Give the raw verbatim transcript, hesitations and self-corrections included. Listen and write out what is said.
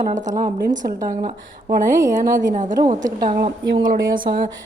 நடத்தலாம் அப்படின்னு சொல்லிட்டாங்களாம். உடனே ஏனாதிநாதரும் ஒத்துக்கிட்டாங்களாம். இவங்களுடைய ச.